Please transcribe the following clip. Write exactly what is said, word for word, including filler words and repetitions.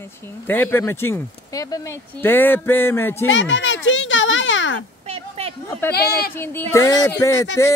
Tepe Mechín. Pepe Mechín. Tepe Mechín. Pepe Mechinga, vaya. Pepe, no, Pepe Mechín dijo. Tepe, T.